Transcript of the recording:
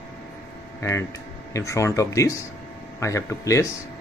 And in front of this I have to place